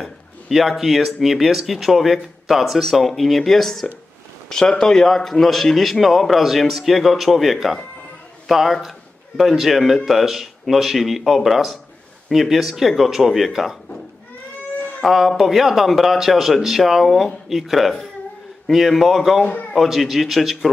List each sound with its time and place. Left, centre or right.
0.0 s a man's voice: centre
4.5 s a man's voice: centre
15.0 s a man's voice: centre